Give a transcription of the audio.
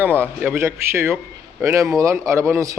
Ama yapacak bir şey yok. Önemli olan arabanın